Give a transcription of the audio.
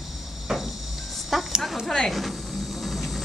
Start。打球出嚟。